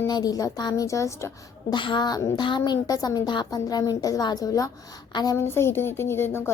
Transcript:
नाही दिलं. तर आम्ही जस्ट 10 मिनटंच, आम्ही 10-15 मिनटंच वाजवलं आणि आम्ही नुसतं इथून इथून इथून इथून.